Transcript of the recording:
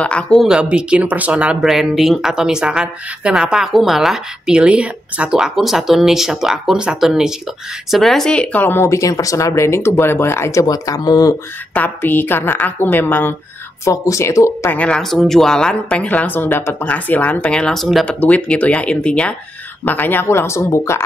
Aku nggak bikin personal branding atau misalkan kenapa aku malah pilih satu akun satu niche, satu akun satu niche gitu. Sebenarnya sih kalau mau bikin personal branding tuh boleh-boleh aja buat kamu. Tapi karena aku memang fokusnya itu pengen langsung jualan, pengen langsung dapat penghasilan, pengen langsung dapat duit gitu ya intinya. Makanya aku langsung buka.